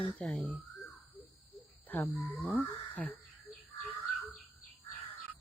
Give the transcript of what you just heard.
งใจ ทำเนาะค่ะ